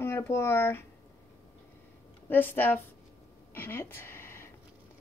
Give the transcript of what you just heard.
I'm going to pour this stuff in it.